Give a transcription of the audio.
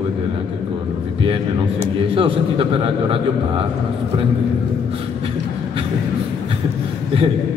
Vedere anche con il VPN non si riesce. L'ho sentita per radio, Radio Parma, splendida.